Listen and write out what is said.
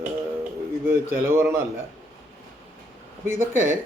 ഇത് ചിലവ് വരണമല്ല. അപ്പോൾ ഇതൊക്കെ.